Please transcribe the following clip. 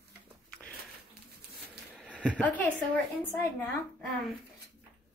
Okay, so we're inside now.